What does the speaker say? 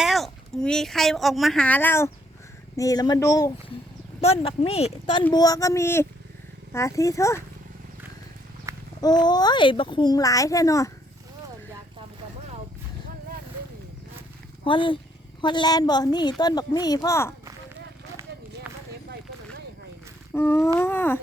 แล้วมีใครออกมาหาเรา นี่เรามาดูต้นบักมี่ ต้นบัวก็มีปาที่เถอะโอ้ย บักคุงหลายแท้เนาะ อยากตำก็มาเอาฮอนแลนด์ด้วยนี่ ฮอลแลนด์บอกนี่ต้นบักมี่พ่อ อ๋อ